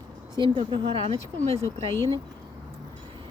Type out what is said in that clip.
Всім доброго раночку, ми з України.